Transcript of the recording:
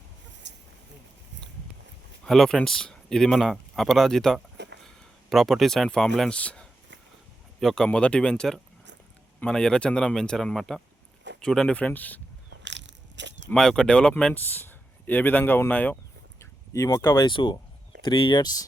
Hello friends, ఇది మన అపరాజిత properties and ఫామ్ల్యాండ్స్ యొక్క మొదటి వెంచర్, మన ఎర్రచందనం వెంచర్ అనమాట. చూడండి ఫ్రెండ్స్, మా యొక్క డెవలప్మెంట్స్ ఏ విధంగా ఉన్నాయో. ఈ మొక్క వయసు 3 ఇయర్స్.